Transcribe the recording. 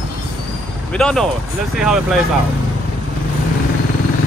We don't know. Let's see how it plays out.